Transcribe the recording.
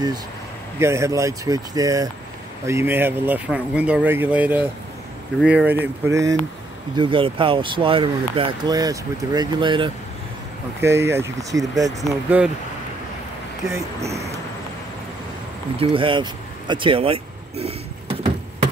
You got a headlight switch there. You may have a left front window regulator. The rear I didn't put in. You do got a power slider on the back glass with the regulator. Okay, as you can see, the bed's no good. Okay, we do have a taillight.